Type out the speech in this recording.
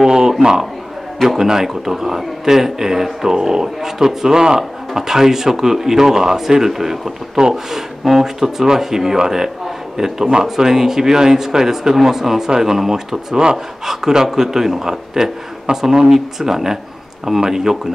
まあ良くないことがあって、一つは退色、色が褪せるということと、もう一つはひび割れ、まあ、それにひび割れに近いですけども、その最後のもう一つは剥落というのがあって、まあ、その3つがね、あんまり良くない。